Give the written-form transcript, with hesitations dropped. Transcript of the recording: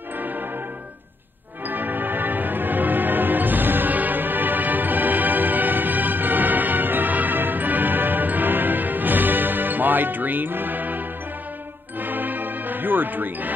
My dream, your dream.